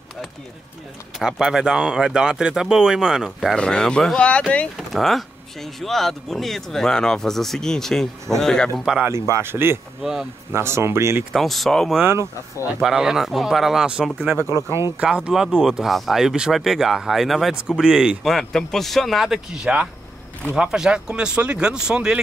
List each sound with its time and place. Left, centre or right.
1.2 s speech: centre
3.5 s speech: centre
4.7 s speech: centre
8.7 s speech: centre
9.0 s speech: right
11.3 s speech: centre
12.0 s speech: right
12.8 s speech: centre
14.2 s speech: right
15.0 s speech: centre
18.2 s speech: centre